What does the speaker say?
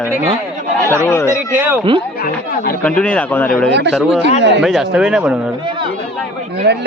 सर्व कंटिन्यू दाखवणार एवढं सर्व, म्हणजे जास्त वेळ नाही बनवणार.